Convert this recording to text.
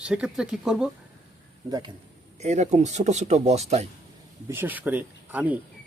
সেক্ষেত্রে কি করব, দেখেন এরকম ছোট ছোট বস্তায়, বিশেষ করে আমি